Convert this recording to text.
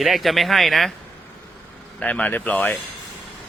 ทีแรกจะไม่ให้นะ ได้มาเรียบร้อย